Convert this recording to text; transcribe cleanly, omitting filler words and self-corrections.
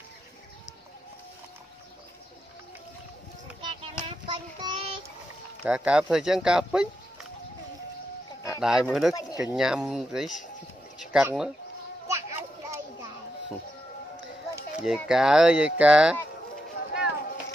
កាកណាពេញទេ កាកើបធ្វើអញ្ចឹងកើពេញអាដៃមួយនោះកញ្ញាំអីឆ្កឹង ចាក់ឲ្យដីដែរ យាយកាអើយយាយកា។